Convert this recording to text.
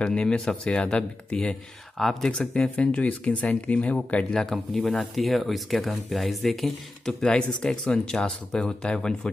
करने में सबसे ज़्यादा बिकती है। आप देख सकते हैं फ्रेंड, जो skin shine cream है वो कैडिला कंपनी बनाती है और इसके अगर हम प्राइस देखें तो प्राइस इसका 149 रुपये होता है, 149।